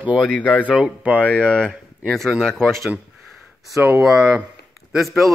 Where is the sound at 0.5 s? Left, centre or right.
Centre.